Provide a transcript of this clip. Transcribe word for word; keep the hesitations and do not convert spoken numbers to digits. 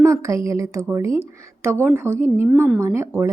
ಕೈಯಲ್ಲಿ ತಗೊಳ್ಳಿ, ತಗೊಂಡು ಹೋಗಿ ನಿಮ್ಮ ಮನೆ ಒಳಗೆ.